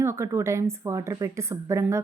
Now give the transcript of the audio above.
ఒక 2 times water పెట్టి శుభ్రంగా.